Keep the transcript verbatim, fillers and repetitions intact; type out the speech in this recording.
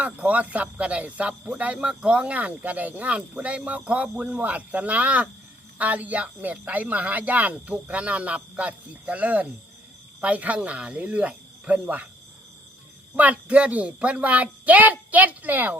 ขอทรัพย์ก็ได้ทรัพย์ผู้ใดมาของานก็ได้งาน ผู้ใดมาขอบุญวาสนา อริยะเมตไตรมหายานทุกขณะนับก็สิเจริญ ไปข้างหน้าเรื่อยๆ เพิ่นว่า บัดเทื่อนี้เพิ่นว่าเจ็ดเจ็ดแล้ว